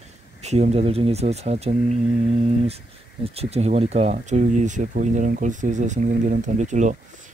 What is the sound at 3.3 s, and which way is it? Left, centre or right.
Speech, right.